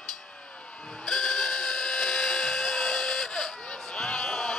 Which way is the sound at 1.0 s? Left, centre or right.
Centre.